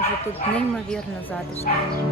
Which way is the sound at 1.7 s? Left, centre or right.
Left.